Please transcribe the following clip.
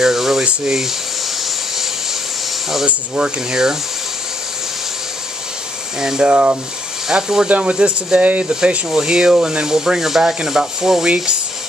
Here to really see how this is working here. And after we're done with this today, the patient will heal, and then we'll bring her back in about 4 weeks.